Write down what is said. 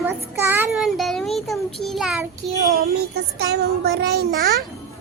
नमस्कार मंडळी, मी तुमची लाडकी ओमी. कसं काय मग, बरं आहे ना?